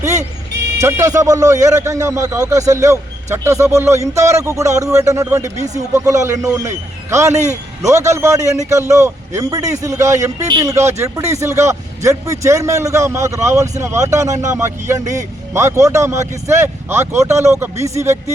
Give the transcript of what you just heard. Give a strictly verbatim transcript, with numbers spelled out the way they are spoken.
చట్టసభల్లో ఏ రకంగా మాకు అవకాశాలు లేవు. చట్టసభల్లో ఇంతవరకు కూడా అడుగుపెట్టనటువంటి బీసీ ఉపకులాలు ఎన్నో ఉన్నాయి. కానీ లోకల్ బాడీ ఎన్నికల్లో ఎంపీటీసీలుగా, ఎంపీపీలుగా, జెడ్పీటీసీలుగా, జెడ్పీ చైర్మన్లుగా మాకు రావాల్సిన వాటానన్నా మాకు ఇవ్వండి. మా కోటా మాకు ఇస్తే ఆ కోటాలో ఒక బీసీ వ్యక్తి.